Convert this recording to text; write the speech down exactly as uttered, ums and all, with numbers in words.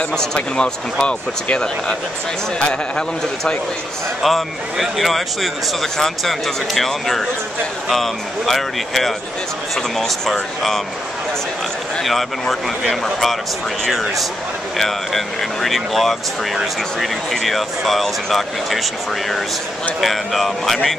It must have taken a while to compile, put together. Uh, how, how long did it take? Um, you know, actually, so the content of the calendar um, I already had for the most part. Um, you know, I've been working with VMware products for years, uh, and, and reading blogs for years, and reading P D F files and documentation for years. And um, I